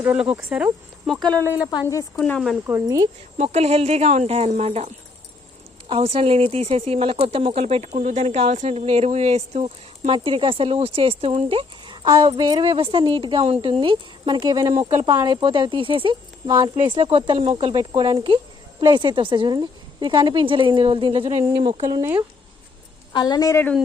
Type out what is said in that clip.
రోజులకు ఒకసారి మొక్కలలో ఇలా పని చేసుకున్నాం అనుకోండి, మొక్కలు హెల్తీగా ఉంటాయన్నమాట. అవసరం లేని తీసేసి మళ్ళీ కొత్త మొక్కలు పెట్టుకుంటూ దానికి కావాల్సినటువంటి ఎరువు వేస్తూ మట్టిని కాస్త లూజ్ చేస్తూ ఉంటే ఆ వేరు వ్యవస్థ నీట్గా ఉంటుంది. మనకి ఏవైనా మొక్కలు పాడైపోతే అవి తీసేసి వాటి ప్లేస్లో కొత్త మొక్కలు పెట్టుకోవడానికి ప్లేస్ అయితే వస్తుంది. చూడండి, ఇది కనిపించలేదు ఇన్ని రోజులు. దీంట్లో చూడండి ఎన్ని మొక్కలు ఉన్నాయో. అల్లనేరేడు ఉంది.